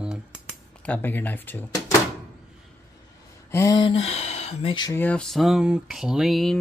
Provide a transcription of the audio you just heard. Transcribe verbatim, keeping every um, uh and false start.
Got a bigger knife too. And make sure you have some clean.